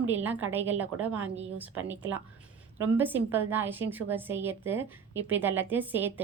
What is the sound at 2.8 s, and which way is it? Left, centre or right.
A woman's voice, centre.